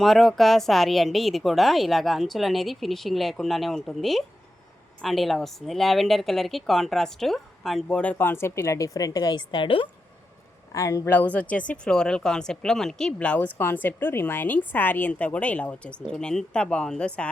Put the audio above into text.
మరొక శారీ అండి. ఇది కూడా ఇలాగ అంచులు అనేది ఫినిషింగ్ లేకుండానే ఉంటుంది. అండ్ ఇలా వస్తుంది. లావెండర్ కలర్కి contrast and border concept ఇలా డిఫరెంట్గా ఇస్తాడు. అండ్ బ్లౌజ్ వచ్చేసి ఫ్లోరల్ కాన్సెప్ట్లో మనకి blouse concept, remaining sari అంతా కూడా ఇలా వచ్చేసింది. చూడండి ఎంత బాగుందో.